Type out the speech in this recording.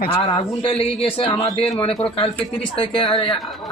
আর আগুনটা লেগে গেছে আমাদের মনে করো কালকে 30 তারিখে।